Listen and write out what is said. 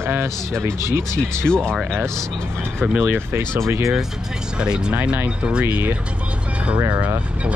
RS, you have a GT2 RS, familiar face over here. Got a 993 Carrera.